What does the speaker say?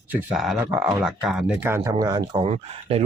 ศึกษาแล้วก็เอาหลักการในการทำงานของใน